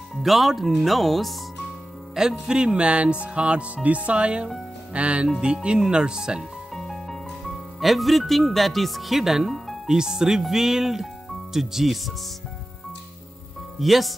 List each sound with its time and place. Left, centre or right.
0.1 s speech: centre
2.1 s speech: centre
6.7 s music: centre
9.8 s speech: centre
13.7 s speech: centre